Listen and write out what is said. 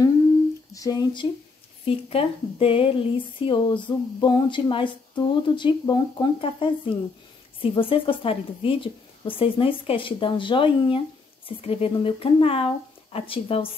Gente, fica delicioso, bom demais, tudo de bom com cafezinho. Se vocês gostarem do vídeo, vocês não esqueçam de dar um joinha, se inscrever no meu canal, ativar o